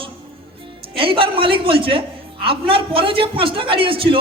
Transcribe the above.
এইবার মালিক বলছে আপনার পরে যে 5টা গাড়ি এসেছিল।